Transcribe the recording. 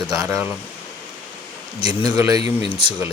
ധാരാളം ജിന്നുകളെയും ഇൻസുകളെയും.